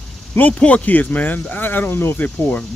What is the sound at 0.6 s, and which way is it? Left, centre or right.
Speech, left.